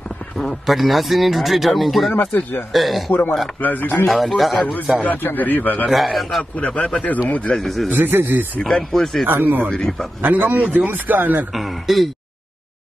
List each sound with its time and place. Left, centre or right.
0.4 s speech: centre
3.6 s a man's voice: left
4.1 s speech: centre
5.0 s a man's voice: left
5.9 s speech: centre
6.5 s a man's voice: left
7.5 s speech: centre
7.9 s a man's voice: right
8.6 s speech: centre
9.3 s a man's voice: right
9.7 s a man's voice: centre
10.2 s a man's voice: right
11.5 s speech: centre